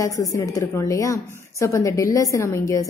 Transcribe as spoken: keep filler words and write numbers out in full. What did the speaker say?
ஆக்சிஸ்ன்னு எடுத்துருக்கோம் இல்லையா? ஸோ அப்போ அந்த டெல்லஸ் நம்ம இங்கே.